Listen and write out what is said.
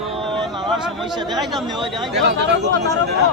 নানান সমস্যা দেখাইতাম নি, ওই দেখাইতাম।